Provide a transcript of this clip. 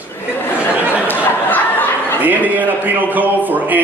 The Indiana Penal Code for